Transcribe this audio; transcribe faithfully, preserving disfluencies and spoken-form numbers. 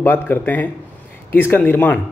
बात करते हैं कि इसका निर्माण।